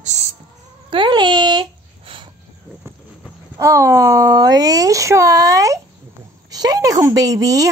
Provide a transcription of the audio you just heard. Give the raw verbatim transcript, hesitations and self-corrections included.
Girly! Oy, shy! Shy na kong baby.